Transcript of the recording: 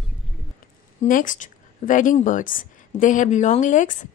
Next, wading birds. They have long legs.